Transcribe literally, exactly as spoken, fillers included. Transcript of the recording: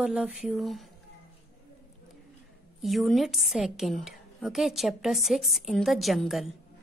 All of you. Unit second, okay, chapter six, In the Jungle.